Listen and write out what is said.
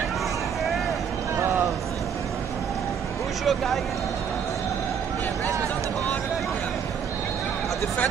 Who's your guy again? Yeah, red was on the bottom. Yeah. A defender.